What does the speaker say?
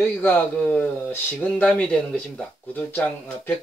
여기가 그 식은담이 되는 것입니다. 구들장.